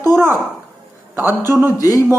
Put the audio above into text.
রাগ, তার জন্য যেই।